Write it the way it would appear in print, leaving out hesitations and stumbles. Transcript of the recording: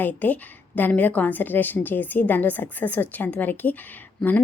అయితే దాని మీద కాన్సన్ట్రేషన్ చేసి దానిలో సక్సెస్ వచ్చేంతవరకు మనం.